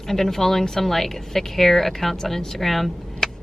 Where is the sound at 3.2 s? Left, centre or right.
Centre.